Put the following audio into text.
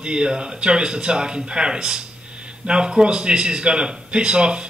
The terrorist attack in Paris. Now, of course, this is going to piss off